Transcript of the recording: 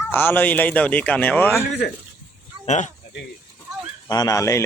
હાલો, એ લઈ દઉં દીકાને હો. હે, ના ના, લઈ.